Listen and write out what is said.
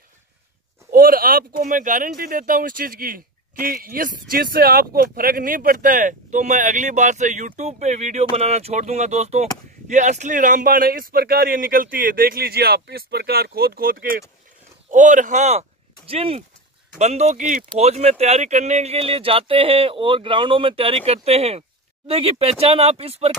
और आपको मैं गारंटी देता हूं इस चीज की कि इस चीज से आपको फर्क नहीं पड़ता है तो मैं अगली बार से YouTube पे वीडियो बनाना छोड़ दूंगा। दोस्तों ये असली रामबाण है, इस प्रकार ये निकलती है, देख लीजिए आप, इस प्रकार खोद खोद के। और हाँ, जिन बंदों की फौज में तैयारी करने के लिए जाते हैं और ग्राउंडों में तैयारी करते हैं, देखिए पहचान आप इस प्रकार।